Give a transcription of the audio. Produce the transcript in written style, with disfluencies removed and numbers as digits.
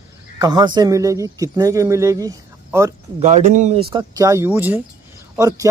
कहाँ से मिलेगी, कितने की मिलेगी और गार्डनिंग में इसका क्या यूज है और क्या।